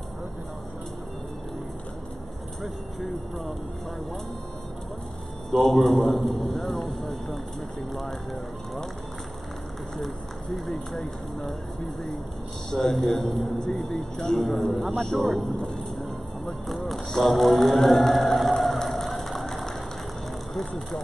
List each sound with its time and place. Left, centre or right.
2.6 s speech: centre
5.5 s speech: centre
9.9 s speech: centre
15.5 s speech: centre
16.0 s a sound: centre
16.8 s chant: centre
19.4 s a sound: centre
20.5 s speech: centre